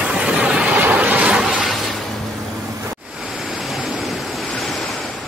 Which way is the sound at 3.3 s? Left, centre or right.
Centre.